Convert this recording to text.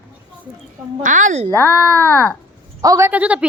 আল্লাহ, ও একটা জুতা।